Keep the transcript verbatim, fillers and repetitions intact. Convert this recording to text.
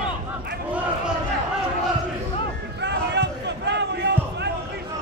Bravo, Jovco, bravo, Jovco, ajmo bliže!